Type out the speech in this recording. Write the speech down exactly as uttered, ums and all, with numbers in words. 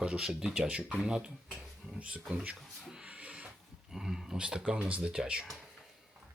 Покажу ще дитячу кімнату. Секундочку. Ось така у нас дитяча.